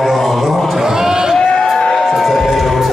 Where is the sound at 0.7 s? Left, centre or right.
Centre.